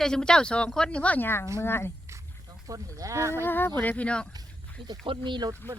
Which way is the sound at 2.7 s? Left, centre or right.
Right.